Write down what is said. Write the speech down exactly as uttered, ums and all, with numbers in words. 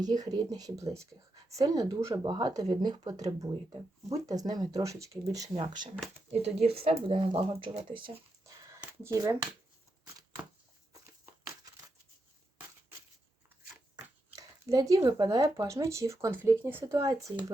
Рідних і близьких. Сильно дуже багато від них потребуєте. Будьте з ними трошечки більш м'якшими. І тоді все буде налагоджуватися. Діви. Для дів випадає паж мечів в конфліктній ситуації.